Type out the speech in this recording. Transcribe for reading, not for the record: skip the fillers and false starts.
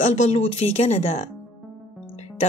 البلوط في كندا.